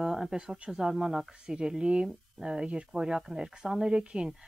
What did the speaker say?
այնպես որ չզարմանաք, սիրելի երկվորյակներ։ 23-ին։